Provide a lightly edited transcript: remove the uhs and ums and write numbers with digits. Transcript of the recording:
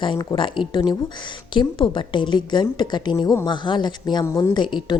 Coin ಕೂಡ ಇಟ್ಟು ನೀವು ಕೆಂಪು ಬಟ್ಟೆಯಲ್ಲಿ ಗಂಟು ಕಟ್ಟಿ ನೀವು ಮಹಾಲಕ್ಷ್ಮಿಯ ಮುಂದೆ ಇಟ್ಟು.